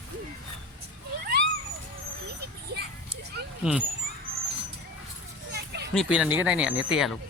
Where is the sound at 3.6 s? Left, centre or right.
Centre.